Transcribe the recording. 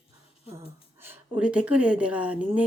우리 댓글에 내가 닉네임.